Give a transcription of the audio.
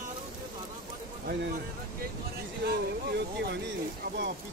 होइन, यो के भने अब।